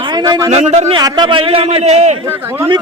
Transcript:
नंतर नाही, आता पाहिजे आम्हाला. तुम्ही.